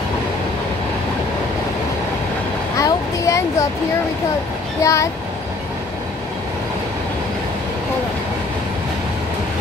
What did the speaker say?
I hope the end's up here because, yeah. Hold on.